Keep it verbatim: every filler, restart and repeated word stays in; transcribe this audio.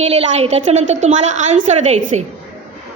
केलेला आहे. त्याच्यानंतर तुम्हाला आन्सर द्यायचे.